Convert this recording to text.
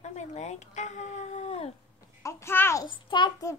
On my leg. Ow! Okay, it's time to.